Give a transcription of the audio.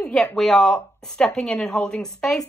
Yet we are stepping in and holding space.